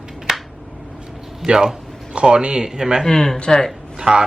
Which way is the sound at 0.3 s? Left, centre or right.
Centre.